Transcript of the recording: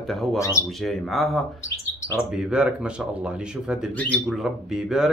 حتى هو راهو جاي معاها، ربي يبارك ما شاء الله. اللي يشوف هذا الفيديو يقول ربي يبارك.